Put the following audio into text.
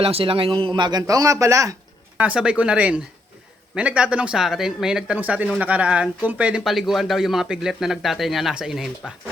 Lang sila ngayong umagang to. Oo nga pala, sabay ko na rin. May nagtanong sa atin nung nakaraan kung pwedeng paliguan daw yung mga piglet na nagtatay na nasa inahin pa.